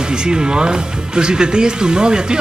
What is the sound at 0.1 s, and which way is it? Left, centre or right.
A woman's voice, right.